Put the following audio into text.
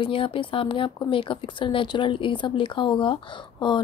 यहाँ पे सामने आपको makeup fixer natural ये सब लिखा होगा। और।